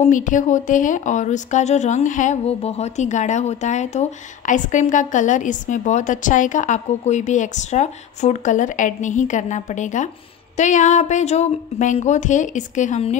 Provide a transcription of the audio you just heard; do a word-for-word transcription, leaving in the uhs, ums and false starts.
वो मीठे होते हैं और उसका जो रंग है वो बहुत ही गाढ़ा होता है, तो आइसक्रीम का कलर इसमें बहुत अच्छा आएगा। आपको कोई भी extra food colour add नहीं करना पड़ेगा। तो यहाँ पे जो मैंगो थे इसके हमने।